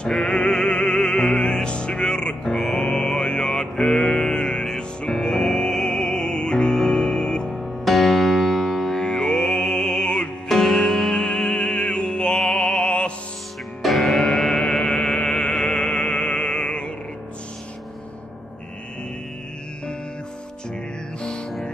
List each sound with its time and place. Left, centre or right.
0.1 s music: centre
0.5 s music: left
2.8 s mantra: left
4.2 s music: left
7.5 s music: centre
8.9 s music: centre; by 10.3 s left
10.5 s music: centre
10.8 s music: centre
11.2 s music: left
12.8 s music: left
13.8 s music: centre
14.5 s music: left
15.1 s music: left